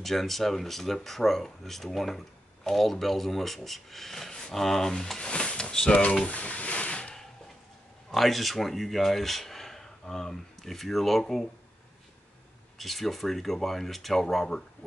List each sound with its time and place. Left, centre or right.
0.0 s speech: centre
5.2 s speech: left
6.2 s a sound: left
8.1 s speech: centre
12.7 s speech: centre